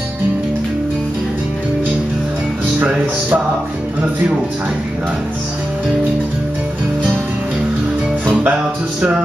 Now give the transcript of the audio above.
A stray spark and a fuel tank ignites. From bow to stern.